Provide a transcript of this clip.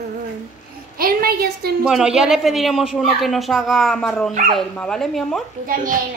Elma ya está en Bueno, ya le pediremos uno que nos haga marrón de Elma, ¿vale, mi amor? Tú también.